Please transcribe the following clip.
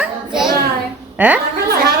হ্যাঁ।